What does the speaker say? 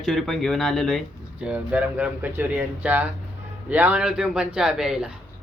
कचोरी पण घेऊन आलेलो आहे, गरम गरम कचोरी आणि चहा. या म्हणाल तुम्ही पण चहा प्यायला.